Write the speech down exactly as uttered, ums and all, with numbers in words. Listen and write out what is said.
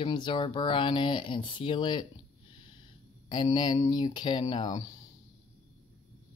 Absorber on it and seal it, and then you can uh,